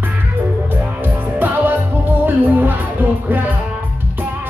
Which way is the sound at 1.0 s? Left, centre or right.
Right.